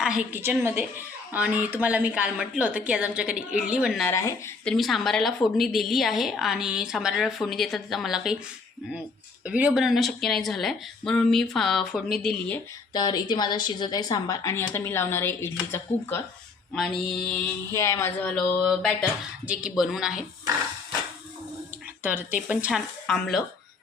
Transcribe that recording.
आहे किचनमध्ये आणि तुम्हाला मी काल म्हटलं होतं की आज आमच्याकडे इडली बनणार आहे. तर मी सांबाराला फोडणी दिली आहे आणि सांबाराला फोडणी देता देता मला काही व्हिडिओ बनवणं शक्य नाही झालं आहे, म्हणून मी फोडणी दिली आहे. तर इथे माझा शिजत आहे सांबार आणि आता मी लावणार आहे इडलीचा कुकर. आणि हे आहे माझं हलो बॅटर जे की बनवून आहे, तर ते पण छान आंबलं.